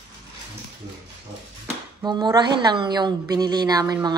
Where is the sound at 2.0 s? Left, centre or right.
Centre.